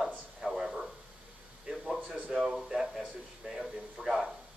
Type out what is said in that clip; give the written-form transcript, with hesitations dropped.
However, it looks as though that message may have been forgotten.